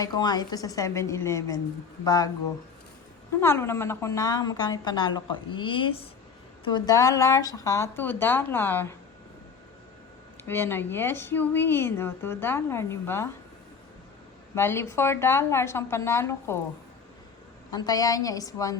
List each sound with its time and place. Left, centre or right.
0.0 s a woman's voice: centre
3.4 s a woman's voice: centre
10.4 s a woman's voice: centre
14.5 s a woman's voice: centre
17.7 s a woman's voice: centre